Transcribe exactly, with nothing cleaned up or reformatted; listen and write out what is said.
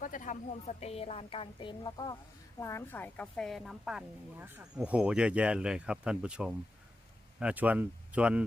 ก็จะทำโฮมสเตย์ลานกางเต็นท์แล้วก็ร้านขายกาแฟน้ำปั่นอย่างเงี้ยค่ะ โอ้โห เยอะแยะเลยครับท่านผู้ชม อ่าชวนชวน